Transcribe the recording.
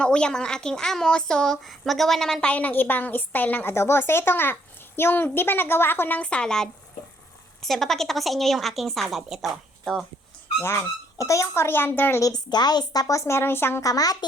Mauyam ang aking amo, so magawa naman tayo ng ibang style ng adobo. So ito nga, yung di ba nagawa ako ng salad? So ipapakita ko sa inyo yung aking salad. Ito. Ito. Yan. Ito yung coriander leaves, guys. Tapos meron siyang kamatis.